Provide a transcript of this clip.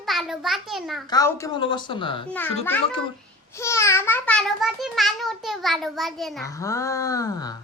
ভালোবাসে না। কাউকে ভালোবাসতো না? না। শুধু তোমাকে? হ্যাঁ, আমার ভালোবাসে, মানুষকে ভালোবাসে না। আহা।